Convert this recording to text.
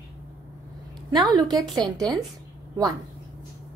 Now look at sentence 1.